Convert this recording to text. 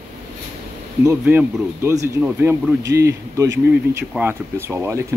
Novembro, 12 de novembro de 2024, pessoal. Olha que